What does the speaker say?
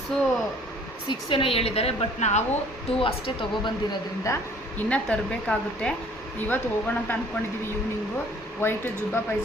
6 ಏನೋ ಹೇಳಿದ್ದಾರೆ, ಬಟ್ ನಾವು 2 ಅಷ್ಟೇ ತೊಗೊಬಂದಿರೋದ್ರಿಂದ ಇನ್ನೂ ತರಬೇಕಾಗುತ್ತೆ. ಇವತ್ತು ಹೋಗೋಣ ಅಂತ ಅಂದ್ಕೊಂಡಿದ್ದೀವಿ ಈವ್ನಿಂಗು. ವೈಟು ಜುಬ್ಬ.